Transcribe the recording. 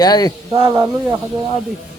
Dala luya kade adi.